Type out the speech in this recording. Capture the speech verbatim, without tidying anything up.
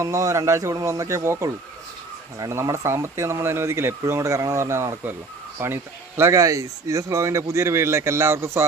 ഒന്നോ രണ്ടാഴ്ച കൂടുമ്പോൾ ഒന്നൊക്കെ പോക്കുള്ളൂ. അല്ലാണ്ട് നമ്മുടെ സാമ്പത്തികം നമ്മൾ അനുവദിക്കില്ല. എപ്പോഴും അങ്ങോട്ട് കറങ്ങണമെന്ന് പറഞ്ഞാൽ നടക്കുമല്ലോ പണി. ഹലോ ഗൈസ്, ഇത് സ്ലോവിന്റെ പുതിയൊരു വീട്ടിലേക്ക് എല്ലാവർക്കും സ്വാഗതം.